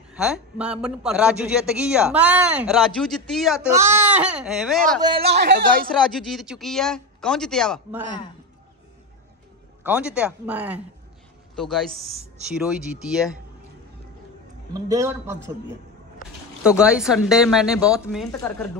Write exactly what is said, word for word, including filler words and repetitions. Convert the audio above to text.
है। मैं मैनू राजू जीत गई आ। मैं राजू जीती आ तो एवें। तो गाइस राजू जीत चुकी है। कौन जीतिया वा? मैं। कौन जीतिया? मैं। तो गाइस शीरो ही जीती है। मंदे और पाँच सौ रुपया। तो गाइस संडे मैंने बहुत मेहनत कर कर।